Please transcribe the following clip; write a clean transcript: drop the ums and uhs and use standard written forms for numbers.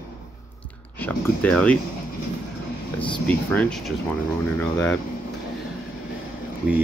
Charcuterie. I speak French, just want everyone to know that. We